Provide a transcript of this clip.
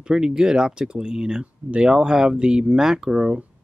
Pretty good optically, you know. They all have the macro.